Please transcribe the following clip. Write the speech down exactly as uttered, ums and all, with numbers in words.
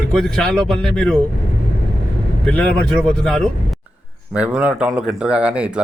కొద్ది క్షణాల లోపలనే మీరు పిల్లల మర్రి చూడబోతున్నారు. మహబూబ్నగర్ టౌన్లోకి ఎంటర్ కాగానే ఇట్లా.